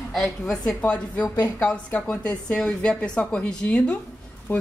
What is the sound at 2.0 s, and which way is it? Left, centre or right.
A woman's voice, centre.